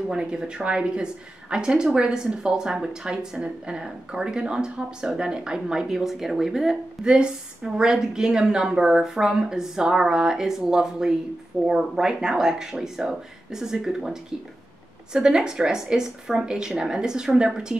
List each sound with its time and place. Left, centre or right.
0.1 s a woman's voice: centre
7.1 s a woman's voice: centre
15.1 s a woman's voice: centre